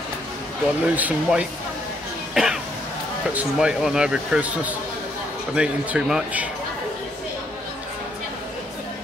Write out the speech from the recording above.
Got to lose some weight. Put some weight on over Christmas. Been eating too much.